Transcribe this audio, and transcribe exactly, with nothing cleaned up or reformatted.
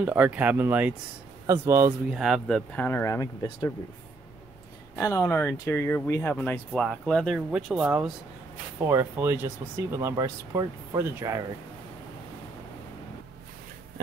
And our cabin lights, as well as we have the panoramic vista roof. And on our interior, we have a nice black leather, which allows for a fully adjustable seat with lumbar support for the driver.